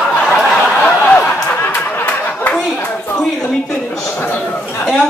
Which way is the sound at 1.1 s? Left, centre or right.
Left.